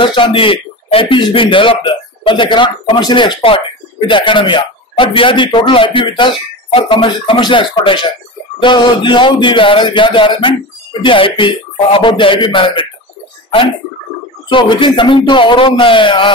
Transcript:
On the IP is being developed, but they cannot commercially exploit with the academia. But we have the total IP with us for commercial exploitation. This is how we have the arrangement with the IP, about the IP management. And so within coming to our own